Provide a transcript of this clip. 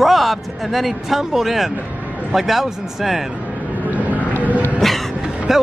Dropped and then he tumbled in. Like, that was insane. That